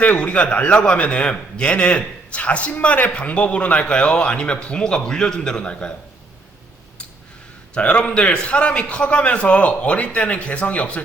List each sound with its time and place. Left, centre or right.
0.0 s a man's voice: left
7.7 s a man's voice: left